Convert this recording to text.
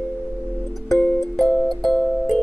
(no speech)